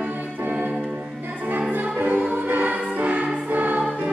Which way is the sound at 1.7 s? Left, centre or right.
Right.